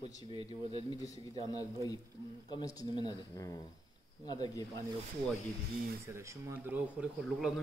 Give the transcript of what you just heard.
ཁོ་ཅིག་སྦེ་དེ་འབདཝ་ད་མི་འདི་ཚུ་གིས་ད་ནཱ་ཕར་ཀོ་མེནཊསི་བྲིས་ནི་མེན་ན་ཏེ། མངའ་བདག་རྒྱལཔོ་ཨ་ནི་སྦེ་རྐུ་བ་གི་འདི་གིས་ཨིན་ཟེར། ཤུལ་མ་དོ་རུང་ཁོ་རའི་ཁོ་ལོག་སླབ་ནུག།